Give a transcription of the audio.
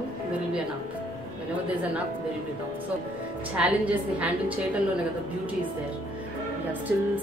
There will be an up. Whenever there's an up, there will be down. So ఛాలెంజెస్ని handle చేయటంలోనే కదా beauty is there. We are still.